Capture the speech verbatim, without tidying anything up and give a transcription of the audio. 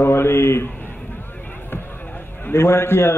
Alors allez, les voilà qui.